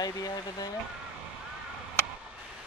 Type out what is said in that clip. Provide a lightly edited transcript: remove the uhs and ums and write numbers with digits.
Baby over there.